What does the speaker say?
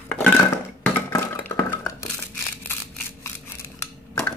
(no speech)